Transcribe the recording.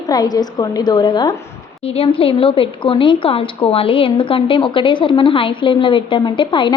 Fry చేసుకోండి దోరగా. Medium ఫ్లేమ్లో పెట్టుకొని కాల్చుకోవాలి. ఎందుకంటే ఒకటేసారి మనం హై ఫ్లేమ్లో పెట్టామంటే పైన.